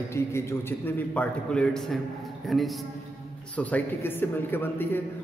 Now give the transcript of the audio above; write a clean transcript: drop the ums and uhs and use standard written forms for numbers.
के जो जितने भी पार्टिकुलेट्स हैं, यानी सोसाइटी किससे मिलकर बनती है?